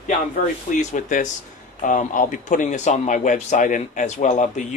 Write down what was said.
Yeah, I'm very pleased with this. I'll be putting this on my website, and as well I'll be